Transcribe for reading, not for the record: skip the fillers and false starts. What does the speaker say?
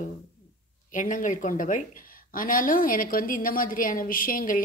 எண்ணங்கள் கொண்டவள். ஆனாலும் எனக்கு வந்து இந்த மாதிரியான விஷயங்கள்.